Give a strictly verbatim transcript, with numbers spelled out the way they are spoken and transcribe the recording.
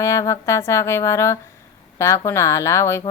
भक्ताचा कैवार टाकून आला वैकुंठ.